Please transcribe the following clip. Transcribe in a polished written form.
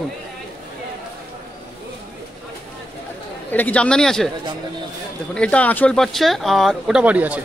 এটা কি জামদানি আছে? দেখুন, এটা আঁচল পাচ্ছে আর ওটা বডি আছে।